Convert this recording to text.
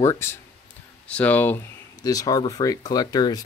Works. So this Harbor Freight collector is